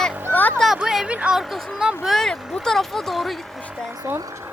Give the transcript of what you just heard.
Hatta bu evin arkasından böyle bu tarafa doğru gitmişti en son.